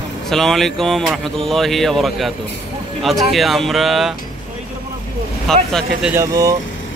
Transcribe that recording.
আসসালামু আলাইকুম রহমতুল্লাহি বারাকাতুহু। আজকে আমরা খাপসা খেতে যাব।